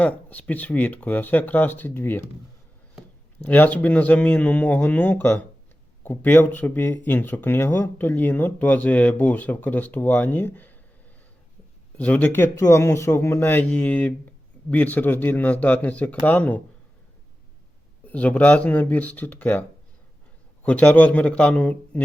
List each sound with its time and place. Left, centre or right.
0.0 s speech: left
3.4 s speech: left
8.0 s speech: left
11.9 s speech: left
12.3 s speech: left
12.6 s speech: left
13.7 s speech: left
18.0 s speech: left